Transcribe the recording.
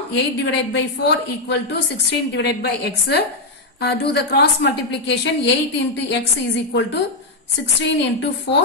8 divided by 4 equal to 16 divided by x. Do the cross multiplication, 8 into x is equal to 16 into 4.